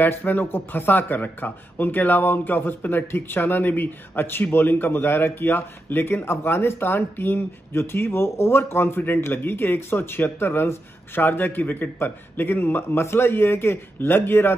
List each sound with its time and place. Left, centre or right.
0.0 s speech: left